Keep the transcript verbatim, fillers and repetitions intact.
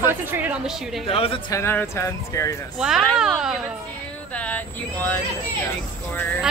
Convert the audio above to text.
Concentrated on the shooting. That was a ten out of ten scariness. Wow. But I will give it to you that you won the shooting score.